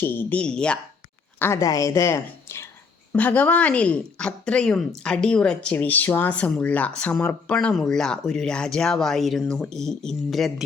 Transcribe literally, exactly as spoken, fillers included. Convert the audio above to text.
ചെയ്തില്ല. അതായത് ഭഗവാനിൽ അത്രയും അടിയുറച്ച് വിശ്വാസമുള്ള, സമർപ്പണമുള്ള ഒരു രാജാവായിരുന്നു ഈ ഇന്ദ്രദ്യുമ്നൻ.